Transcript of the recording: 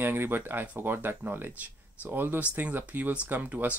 Angry, but I forgot that knowledge. So all those things, upheavals come to us.